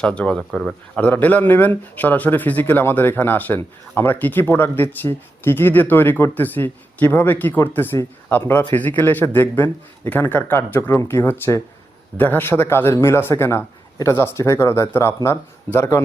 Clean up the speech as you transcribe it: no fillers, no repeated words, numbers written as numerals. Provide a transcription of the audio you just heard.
সাথে যোগাযোগ করবেন। আর যারা ডিলার নেবেন, সরাসরি ফিজিক্যালি আমাদের এখানে আসেন। আমরা কী কী প্রোডাক্ট দিচ্ছি, কী কী দিয়ে তৈরি করতেছি, কিভাবে কি করতেছি, আপনারা ফিজিক্যালি এসে দেখবেন। এখানকার কার্যক্রম কি হচ্ছে, দেখার সাথে কাজের মিল আছে কিনা, এটা জাস্টিফাই করার দায়িত্ব আপনার। যার কারণে।